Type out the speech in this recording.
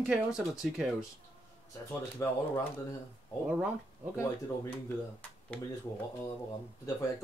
Chaos eller T-Chaos? Så jeg tror, det skal være all around, den her. All around? Okay. Det var ikke det, der var meningen, det der. Hvor meningen jeg skulle op og ramme. Det er derfor, jeg ikke.